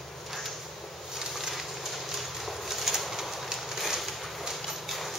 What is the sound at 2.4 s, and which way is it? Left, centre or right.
Bird, centre.